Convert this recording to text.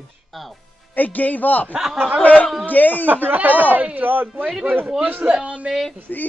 Ow. It gave up. It gave up. Way to be a wuss, zombie.